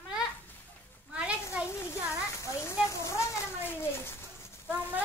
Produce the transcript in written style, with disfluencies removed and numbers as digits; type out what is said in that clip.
നമ്മള് മഴയൊക്കെ കഴിഞ്ഞിരിക്കുകയാണ്. ഭയങ്കര കുറേ നേരം മഴ പെയ്ത് കഴിഞ്ഞു. അപ്പൊ നമ്മള്.